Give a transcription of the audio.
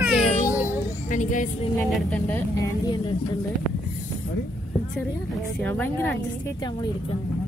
എനിക്ക് ഐസ്ക്രീം എന്റെ അടുത്തുണ്ട്, ആൻറ്റി എന്റെ അടുത്തുണ്ട്. ചെറിയ ടാക്സിയാണ്, ഭയങ്കര അഡ്ജസ്റ്റ് ചെയ്തിട്ട് നമ്മളിരിക്കുന്നത്.